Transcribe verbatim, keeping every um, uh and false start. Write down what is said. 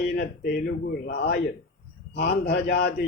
Telugu Rayalu ఆంధ్రజాతి.